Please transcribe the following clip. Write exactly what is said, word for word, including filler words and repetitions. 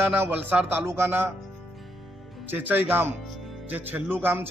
જિલ્લાના વલસાડ તાલુકાના ચેચઈ ગામ, જે છેલ્લું ગામ.